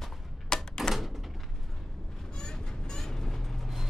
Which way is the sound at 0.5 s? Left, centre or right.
Centre.